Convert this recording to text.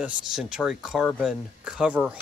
Cintari Carbon cover